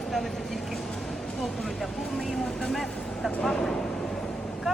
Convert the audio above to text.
Сталося тільки пол помити, а пол миємо з доместосом, так пахне.